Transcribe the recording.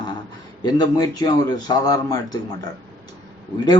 எந்த முயற்சியும் அவர் சாதாரணமாக எடுத்துக்க மாட்டார். இடை.